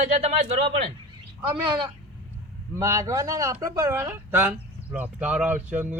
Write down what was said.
હજાર તમારે જ ભરવા પડે ને. અમે માગવાના ને આપણે ભરવાના. તાન. પેલો હપ્તાવાળો આવશે.